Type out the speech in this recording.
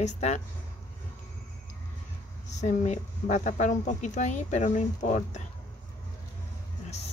Esta se me va a tapar un poquito ahí, pero no importa.